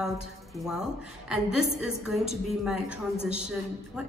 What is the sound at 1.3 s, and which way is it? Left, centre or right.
A woman's voice, centre.